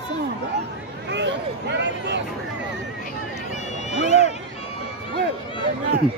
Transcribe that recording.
Will.